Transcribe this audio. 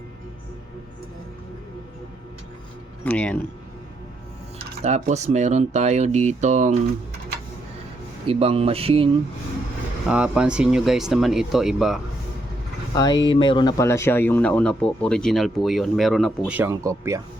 Ayan. Tapos mayroon tayo ditong ibang machine. Pansin nyo guys naman ito iba. Ay mayroon na pala siya yung nauna po, original po yun. Meron na po siyang kopya.